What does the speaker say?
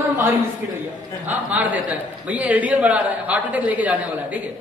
मारी बिस्किट भैया, हाँ मार देता है भैया, LDL बढ़ा रहा है, हार्ट अटैक लेके जाने वाला है, ठीक है।